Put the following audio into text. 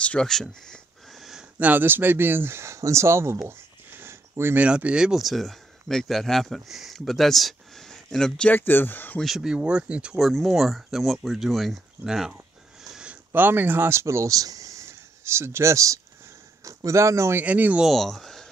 Destruction. Now, this may be unsolvable. We may not be able to make that happen, but that's an objective we should be working toward more than what we're doing now. Bombing hospitals suggests, without knowing any law,